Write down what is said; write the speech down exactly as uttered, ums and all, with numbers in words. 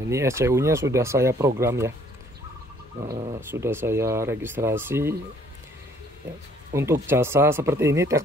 Ini S C U-nya sudah saya program ya. Uh, sudah saya registrasi. Ya. Untuk jasa seperti ini.